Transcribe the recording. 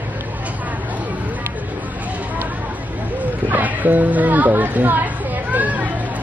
Kuj dav kawg nkaus li thiab.